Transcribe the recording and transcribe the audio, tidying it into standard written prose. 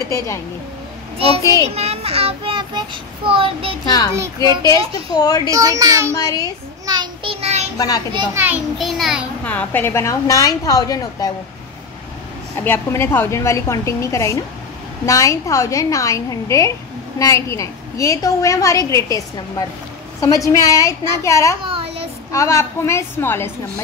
बढ़ते जाएंगे। Okay ma'am, आप यहाँ पे 4 डिजिट हाँ, greatest 4 digit number is 99 बना के दिखाओ। 99। हाँ, पहले बनाओ। 9000 होता है वो। अभी आपको मैंने 1000 वाली काउंटिंग नहीं कराई ना। 9999। ये तो हुए हमारे ग्रेटेस्ट नंबर। समझ में आया इतना क्या रहा? अब आपको मैं स्मॉलेस्ट नंबर।